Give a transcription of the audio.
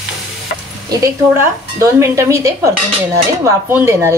इथे थोडा 2 मिनिटं मी इथे परतून देणार आहे, वाफवून देणार आहे.